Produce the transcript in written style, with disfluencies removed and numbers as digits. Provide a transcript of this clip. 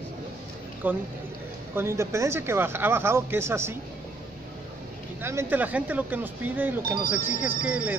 Con independencia que ha bajado, que es así, finalmente la gente lo que nos pide y lo que nos exige es que le